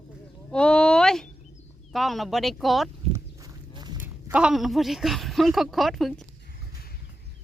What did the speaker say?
โอ้ย กล้องน่ะบ่ได้กด กล้องน่ะบ่ได้กด มันก็กดมึง